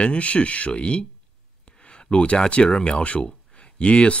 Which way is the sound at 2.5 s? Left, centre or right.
Left.